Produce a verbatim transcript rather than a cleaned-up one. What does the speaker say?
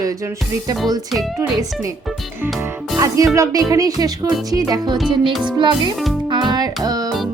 প্রয়োজন, শরীরটা বলছে একটু রেস্ট নে। আজকের ব্লগটা এখানেই শেষ করছি, দেখা হচ্ছে নেক্সট ব্লগে। আর।